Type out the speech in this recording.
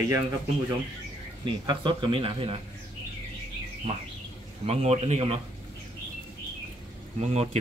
อย่างครับคุณผู้ชม นี่ผักสดก็มีนะพี่นะ มางดอันนี้กันเนาะ มางดกิ๋น